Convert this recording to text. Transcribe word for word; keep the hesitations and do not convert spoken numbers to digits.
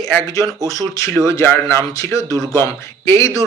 একজন অসুর ছিল যার নাম ছিল দুর্গম। এই।